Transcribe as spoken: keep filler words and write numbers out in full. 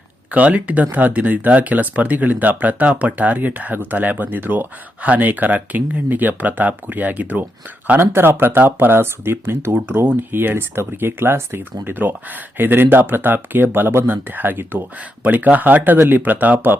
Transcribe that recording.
ಕಾಲಿಟ್ಟಿದ್ದಂತಹ ದಿನದಿಂದ ಕೆಲ ಸ್ಪರ್ಧಿಗಳಿಂದ ಪ್ರತಾಪ್ ಟಾರ್ಗೆಟ್ ಆಗುತ್ತಲೇ ಬಂದಿದ್ರು. ಅನೇಕರ ಕೆಂಗಣ್ಣಿಗೆ ಪ್ರತಾಪ್ ಗುರಿಯಾಗಿದ್ರು. ಅನಂತರ ಪ್ರತಾಪ್ ಪರ ಸುದೀಪ್ ನಿಂತು ಡ್ರೋನ್ ಹೀಯಾಳಿಸಿದವರಿಗೆ ಕ್ಲಾಸ್ ತೆಗೆದುಕೊಂಡಿದ್ರು. ಇದರಿಂದ ಪ್ರತಾಪ್ಗೆ ಬಲ ಬಂದಂತೆ ಆಗಿತ್ತು. ಬಳಿಕ ಆಟದಲ್ಲಿ ಪ್ರತಾಪ್.